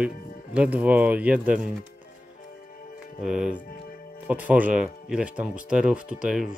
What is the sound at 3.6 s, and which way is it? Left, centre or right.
Speech, left.